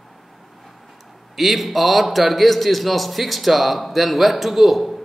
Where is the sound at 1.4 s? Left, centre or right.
Centre.